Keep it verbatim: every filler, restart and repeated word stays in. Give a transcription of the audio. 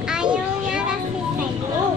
Ayaw niya kasi sa'yo.